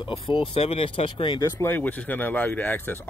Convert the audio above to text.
A full 7-inch touchscreen display, which is going to allow you to access